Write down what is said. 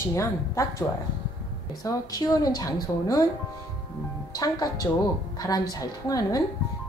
딱 좋아요. 그래서 키우는 장소는 창가 쪽 바람이 잘 통하는.